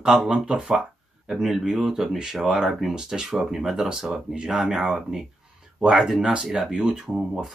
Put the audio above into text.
لم ترفع، ابن البيوت وابن الشوارع، ابن مستشفى وابن مدرسة وابن جامعة وابن واعد الناس إلى بيوتهم.